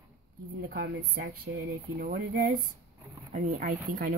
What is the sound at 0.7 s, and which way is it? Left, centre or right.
Speech, right.